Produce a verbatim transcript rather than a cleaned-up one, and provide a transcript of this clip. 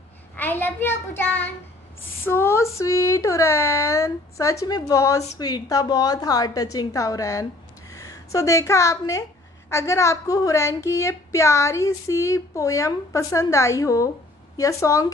I love you, Abujan. So sweet Hurain, सच में बहुत sweet था, बहुत हार्ट टचिंग था हुरैन। सो, देखा आपने, अगर आपको हुरैन की ये प्यारी सी पोयम पसंद आई हो या सॉन्ग।